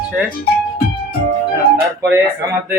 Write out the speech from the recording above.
তারপরে আমাদের।